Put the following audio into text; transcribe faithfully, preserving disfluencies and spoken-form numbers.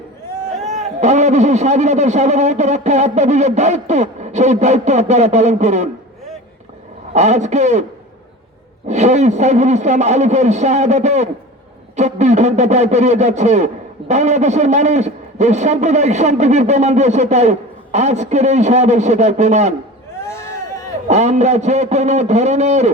বাংলাদেশের স্বাধীনতার সার্বভৌমত্ব রক্ষায় আপনাদের যে দায়িত্ব, সেই দায়িত্ব আপনারা পালন করুন। আজকে সেই সাইফুল ইসলাম আলিফের শাহাদাতের চব্বিশ ঘন্টা প্রায় পেরিয়ে যাচ্ছে। বাংলাদেশের মানুষ যে সাম্প্রদায়িক সম্প্রীতির প্রমাণ দিয়েছে, তাই আজকের এই সমাবেশ সেটার প্রমাণ। আমরা যে কোনো ধরনের।